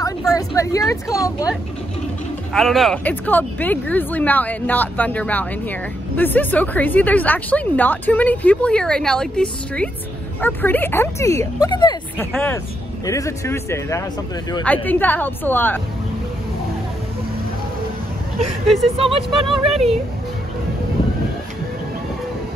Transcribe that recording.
Mountain first, but here it's called what? I don't know. It's called Big Grizzly Mountain, not Thunder Mountain here. This is so crazy. There's actually not too many people here right now. Like, these streets are pretty empty. Look at this. Yes, it is a Tuesday. That has something to do with it. I think that helps a lot. This is so much fun already.